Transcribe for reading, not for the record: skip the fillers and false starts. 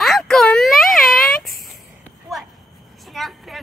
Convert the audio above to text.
Uncle Max! What? Snap.